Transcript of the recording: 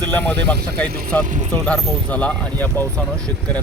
जिल्ह्यामध्ये मागच्या काही दिवसात मुसळधार पाऊस झाला आणि या पावसानं शेतकऱ्याचं